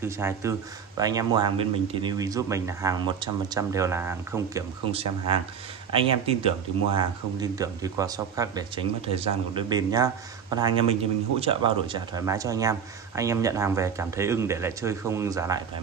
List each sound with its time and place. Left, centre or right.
0.0 s speech: centre